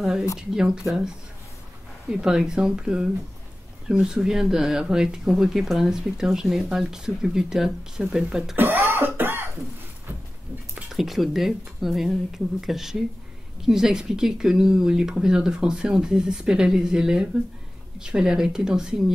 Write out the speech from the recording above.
Étudier en classe. Et par exemple, je me souviens d'avoir été convoquée par un inspecteur général qui s'occupe du théâtre, qui s'appelle Patrick Laudet, pour ne rien que vous cacher, qui nous a expliqué que nous, les professeurs de français, on désespérait les élèves et qu'il fallait arrêter d'enseigner.